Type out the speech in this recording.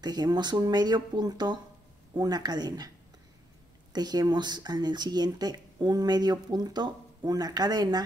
Tejemos un medio punto, una cadena. Tejemos en el siguiente un medio punto, una cadena.